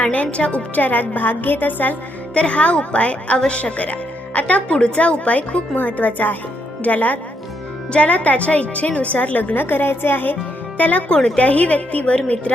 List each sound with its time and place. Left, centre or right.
0.0 s a woman's voice: left
0.8 s a woman's voice: left
2.3 s a woman's voice: left
10.8 s a woman's voice: left